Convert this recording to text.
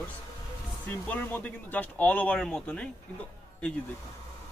সিম্পলের মধ্যে কিন্তু জাস্ট অল ওভারের মতনই, কিন্তু এই যে দেখুন।